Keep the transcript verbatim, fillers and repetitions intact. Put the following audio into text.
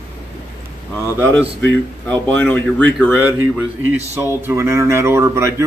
Uh, that is the albino Eureka Red. He was he sold to an internet order, but I do.